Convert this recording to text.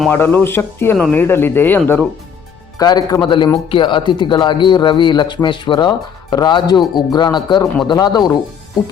ಮಾಡಲು ಶಕ್ತಿಯನ್ನು ನೀಡಲಿದೆ ಎಂದರು. ಕಾರ್ಯಕ್ರಮದಲ್ಲಿ ಮುಖ್ಯ ಅತಿಥಿಗಳಾಗಿ ರವಿ ಲಕ್ಷ್ಮೇಶ್ವರ, ರಾಜು ಉಗ್ರಾಣಕರ್ ಮೊದಲಾದವರು.